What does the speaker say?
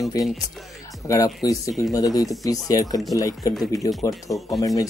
Friends, अगर आपको इससे कुछ मदद हुई तो प्लीज़ शेयर कर दो, लाइक कर दो वीडियो को, और तो कमेंट में।